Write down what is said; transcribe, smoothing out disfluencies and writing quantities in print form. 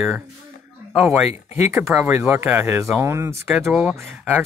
Oh wait, he could probably look at his own schedule.